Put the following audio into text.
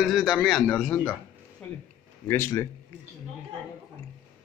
चाहिँ दामी हान्दो रहेछ नि त गेस्टले।